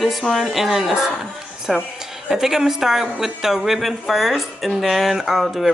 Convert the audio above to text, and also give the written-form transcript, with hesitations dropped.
This one and then this one. So I think I'm gonna start with the ribbon first and then I'll do